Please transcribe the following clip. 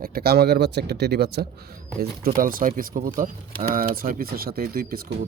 একটা কামাগার বাচ্চা, একটা টেডি বাচ্চা। এই টোটাল 6 পিস কবুতর, 6 পিসের সাথে এই 2 পিস কবুতর।